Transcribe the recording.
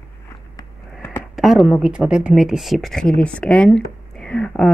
ტარო მოგიწოდებთ მეტი სიფრთხილისკენ.